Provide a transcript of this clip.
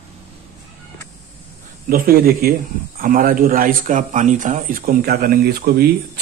दोस्तों ये देखिए हमारा जो राइस का पानी था, इसको हम क्या करेंगे, इसको भी।